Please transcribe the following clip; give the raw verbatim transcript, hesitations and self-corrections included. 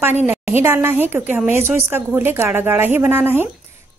पानी नहीं डालना है क्योंकि हमें जो इसका घोल है गाढ़ा गाढ़ा ही बनाना है।